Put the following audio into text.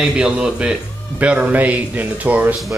Maybe a little bit better made than the Taurus, but.